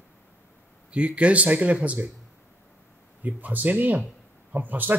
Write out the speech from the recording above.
कि कैसे साइकिल में फंस गए। ये फंसे नहीं हम फंसना।